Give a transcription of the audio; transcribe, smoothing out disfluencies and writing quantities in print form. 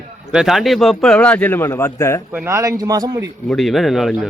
இப்போ தண்ணி இப்போ எவ்வளோ செல்லுமான வத்த? இப்போ 4-5 மாதம் முடியும். முடியுமே 4-5.